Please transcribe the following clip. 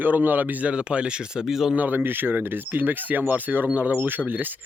Yorumlara bizlere de paylaşırsa biz onlardan bir şey öğreniriz. Bilmek isteyen varsa yorumlarda buluşabiliriz.